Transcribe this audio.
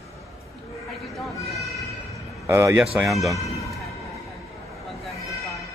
Are you done yet? Yes, I am done. Okay, perfect. Well then, goodbye.